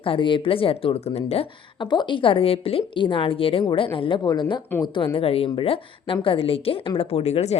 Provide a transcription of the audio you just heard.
കറിവേപ്പില ചേർത്ത് കൊടുക്കുന്നുണ്ട്. അപ്പോൾ ഈ കറിവേപ്പിലയും ഈ നാളികേരവും കൂടെ നല്ലപോലെ ഒന്ന് മൂത്ത് വന്ന് കഴിയുമ്പോൾ നമുക്കതിലേക്ക് നമ്മുടെ പൊടികൾ.